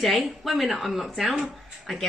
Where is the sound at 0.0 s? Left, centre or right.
Centre.